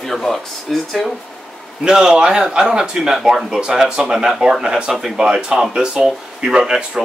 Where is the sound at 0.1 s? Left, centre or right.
Centre.